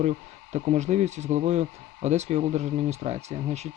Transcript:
Таку можливість із головою Одеської облдержадміністрації. Значить,